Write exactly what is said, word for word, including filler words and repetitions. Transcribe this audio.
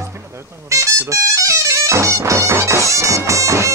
Снимай, да, сюда.